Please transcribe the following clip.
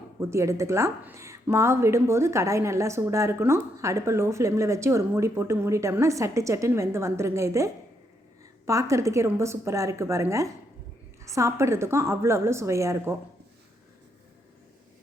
ஊற்றி எடுத்துக்கலாம். மாவு விடும்போது கடாய் நல்லா சூடாக இருக்கணும். அடுப்பை லோ ஃப்ளேமில் வச்சு ஒரு மூடி போட்டு மூடிட்டோம்னா சட்டு சட்டுன்னு வெந்து வந்துருங்க. இது பார்க்குறதுக்கே ரொம்ப சூப்பராக இருக்குது பாருங்கள். சாப்பிட்றதுக்கும் அவ்வளோ அவ்வளோ சுவையாக இருக்கும்.